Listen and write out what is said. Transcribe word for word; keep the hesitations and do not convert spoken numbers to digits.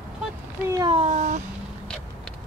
토치야.